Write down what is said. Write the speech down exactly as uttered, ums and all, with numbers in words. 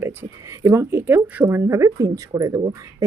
করেছি এবং একেও সমানভাবে পিঞ্চ করে দেবো। তাই।